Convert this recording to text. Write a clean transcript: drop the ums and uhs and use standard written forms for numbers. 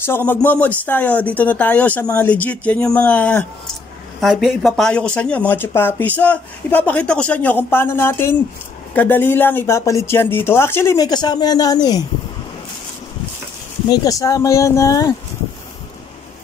So kung magmomods tayo, dito na tayo sa mga legit. Yan yung mga ipapayo ko sa inyo, mga chupapi. So ipapakita ko sa inyo kung paano natin kadali lang ipapalit yan dito. Actually, may kasama yan na ano eh. May kasama yan na.